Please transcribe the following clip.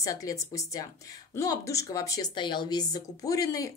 Лет спустя. Ну, Абдушка вообще стоял весь закупоренный.